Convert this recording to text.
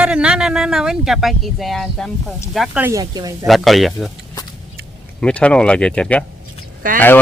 અરે નાના નાના હોય ને ક્યાં પાકી જાય. આ જામફળ ઝાકળિયા કહેવાય. ઝાકળિયા મીઠા ન લાગે અત્યારે ક્યાં? કાંઈ. આવ્યા.